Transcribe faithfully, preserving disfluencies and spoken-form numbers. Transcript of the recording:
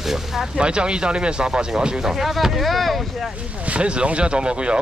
白酱意大利面三百钱我收到。天使龙虾全部几啊？